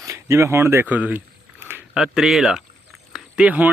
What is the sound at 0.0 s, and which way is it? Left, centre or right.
Speech, right.